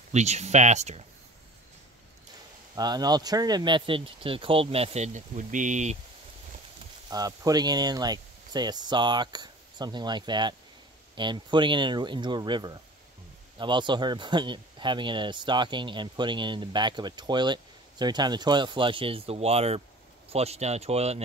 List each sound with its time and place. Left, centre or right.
0.1 s speech: right
2.7 s speech: centre
7.1 s speech: centre